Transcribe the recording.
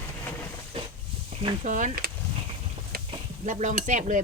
1 ช้อน รับรองแซ่บเลย